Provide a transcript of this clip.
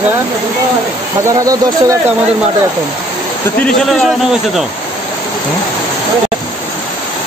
হাজার হাজার দর্শক আছে আমাদের মাঠে এখন। তো 30 হলে রওনা হয়েছে তো।